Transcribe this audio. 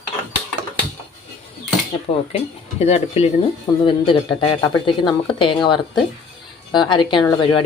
അപ്പോൾ ഓക്കെ, ഇത് അടുപ്പിലിരുന്ന് ഒന്ന് വെന്ത് കിട്ടട്ടെ കേട്ടോ. അപ്പോഴത്തേക്ക് നമുക്ക് തേങ്ങ വറുത്ത് അരയ്ക്കാനുള്ള പരിപാടി.